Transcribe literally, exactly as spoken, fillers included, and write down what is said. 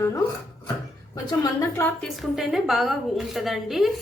కొంచెం మందం క్లాత్ తీసుకుంటేనే బాగా ఉంటుందండి.